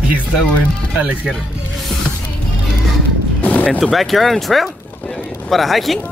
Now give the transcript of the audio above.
Y está bueno. A la izquierda. ¿En tu backyard un trail? ¿Para hiking?